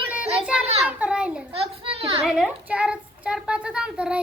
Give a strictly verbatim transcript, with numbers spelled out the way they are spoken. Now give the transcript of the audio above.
चारच अंतर राहिलं. किती राहिलं? चार चार पाचच अंतर राहिलं.